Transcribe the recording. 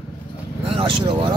Mən Aşırov.